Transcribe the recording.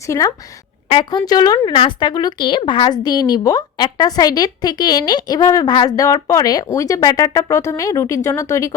ছিলাম। এখন চলুন নাস্তাগুলোকে ভাজ দিয়ে নিব। একটা সাইডের থেকে এনে এভাবে ভাজ দেওয়ার পরে ওই যে ব্যাটারটা প্রথমে রুটির জন্য তৈরি।